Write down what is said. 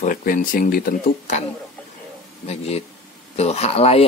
Frekuensi yang ditentukan. Begitu. Hak layak.